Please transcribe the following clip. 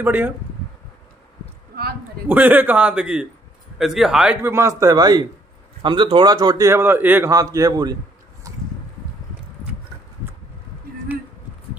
बड़ी है वो एक हाथ की। इसकी हाइट भी मस्त है भाई, हमसे थोड़ा छोटी है, मतलब एक हाथ की है पूरी।